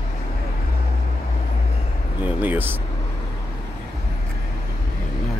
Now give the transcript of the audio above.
Yeah, niggas.